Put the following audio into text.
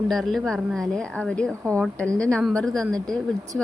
കൗണ്ടറിൽ പറഞ്ഞാൽ അവർ ഹോട്ടലിന്റെ നമ്പർ തന്നിട്ട് വിളിച്ച്.